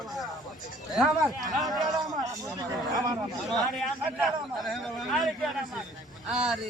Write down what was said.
আরে।